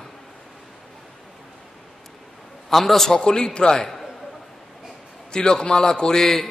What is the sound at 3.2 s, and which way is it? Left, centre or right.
Speech, left.